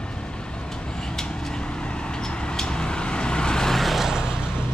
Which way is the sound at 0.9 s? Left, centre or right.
Centre.